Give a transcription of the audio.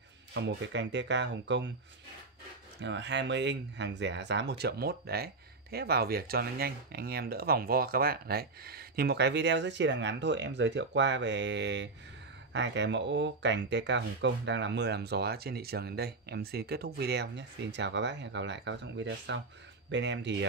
Và một cái cành TK Hồng Kông 20 inch hàng rẻ giá 1,1 triệu đấy. Thế vào việc cho nó nhanh, anh em đỡ vòng vo các bạn đấy. Thì một cái video rất chi là ngắn thôi, em giới thiệu qua về hai cái mẫu cành TK Hồng Kông đang làm mưa làm gió trên thị trường đến đây. Em xin kết thúc video nhé. Xin chào các bác, hẹn gặp lại các bác trong video sau. Bên em thì.